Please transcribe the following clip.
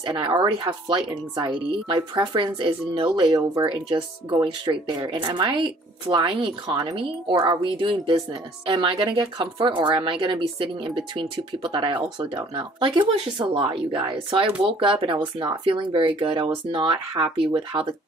And I already have flight anxiety. My preference is no layover and just going straight there. And am I flying economy or are we doing business? Am I gonna get comfort or am I gonna be sitting in between two people that I also don't know? Like, it was just a lot, you guys. So I woke up and I was not feeling very good. I was not happy with how the